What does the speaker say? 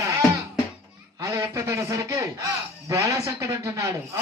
అలా ఎప్పుడనేసరికి బోళాశంకరుడు అంటున్నాడు.